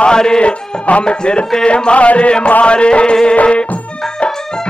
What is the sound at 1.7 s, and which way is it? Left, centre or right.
Music, left.